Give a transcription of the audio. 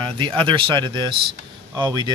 The other side of this, all we did